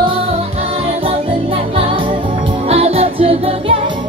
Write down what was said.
I love the nightlife. I love to boogie.